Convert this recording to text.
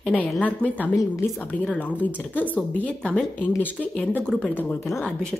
ஏன்னா எல்லாருக்குமே தமிழ், இங்கிலீஷ் அப்படிங்கிற லாங்குவேஜ் இருக்குது. ஸோ பிஏ தமிழ் இங்கிலீஷ்க்கு எந்த குரூப் எடுத்தவங்களுக்கெல்லாம் அட்மிஷன்.